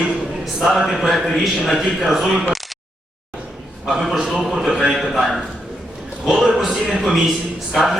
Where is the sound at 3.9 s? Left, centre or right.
Centre.